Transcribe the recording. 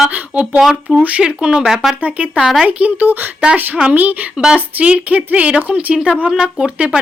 ও পর পুরুষের কোনো ব্যাপার থাকে, তারাই কিন্তু তার স্বামী বা স্ত্রীর ক্ষেত্রে এরকম চিন্তাভাবনা করতে পারে।